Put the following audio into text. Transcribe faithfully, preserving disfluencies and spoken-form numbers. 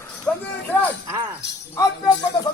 வந்திருக்கிறார். ஆ. அப்பேற்பட்ட.